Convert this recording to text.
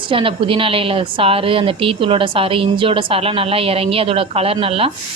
அந்த புதினா இலையில சாறு, அந்த டீ தூளோட சாறு, இஞ்சியோட சாறுலாம் நல்லா இறங்கி அதோட கலர் நல்லா.